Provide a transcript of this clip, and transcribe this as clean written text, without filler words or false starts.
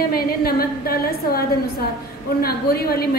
मैंने नमक डाला स्वाद अनुसार और नागौरी वाली।